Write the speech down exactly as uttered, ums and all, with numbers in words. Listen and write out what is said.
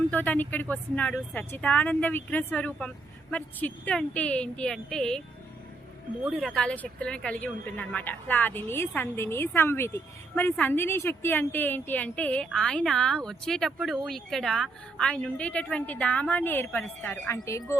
తను ఇక్కడికి వస్తున్నాడు, సచ్చిదానంద విగ్రహ స్వరూపం. మరి చిత్ అంటే ఏంటి అంటే మూడు రకాల శక్తులను కలిగి ఉంటుందన్నమాట. హ్లాదిని, సంధిని, సంవిధి. మరి సంధిని శక్తి అంటే ఏంటి అంటే ఆయన వచ్చేటప్పుడు ఇక్కడ ఆయన ఉండేటటువంటి ధామాన్ని ఏర్పరుస్తారు. అంటే గో.